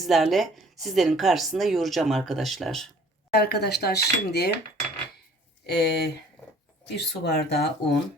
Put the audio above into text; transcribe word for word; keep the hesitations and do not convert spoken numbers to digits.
Sizlerle sizlerin karşısında yoğuracağım arkadaşlar. Arkadaşlar şimdi e, bir su bardağı un.